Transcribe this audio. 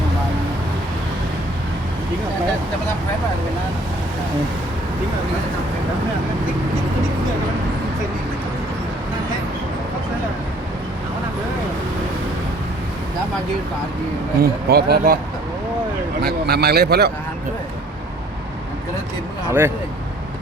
จริงเหรอ จะมาทำแผนว่าเวลา จริงเหรอ แล้วเนี่ยติ๊กติ๊กติ๊กเนี่ยกำลังเซ็น นั่นแหละเขาเซ็นแล้ว เอานั่นเลย จะมายืนป่ายืน พอพอพอ โอ้ย มามาเลยพอแล้ว หันด้วย มันก็เลยติดมือ เอาเลย